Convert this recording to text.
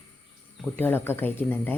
കുട്ടികളൊക്കെ കഴിക്കുന്നുണ്ട്.